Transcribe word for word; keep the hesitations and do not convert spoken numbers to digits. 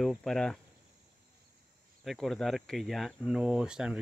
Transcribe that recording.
Para recordar que ya no están.